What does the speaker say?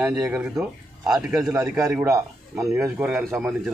న్యాయం చేయగలుగుతూ హార్టికల్చర్ అధికారి కూడా మన నియోజకవర్గానికి సంబంధించిన.